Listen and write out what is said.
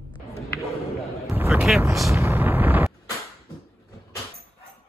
For campus.